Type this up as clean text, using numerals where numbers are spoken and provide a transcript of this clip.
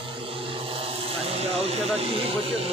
आणि औषधाचीही बचत.